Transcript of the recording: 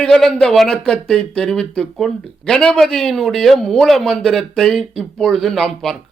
கலந்த வணக்கத்தை தெரிவித்துக் கொண்டு கணபதியினுடைய மூல மந்திரத்தை இப்பொழுது நாம் பார்க்கலாம்.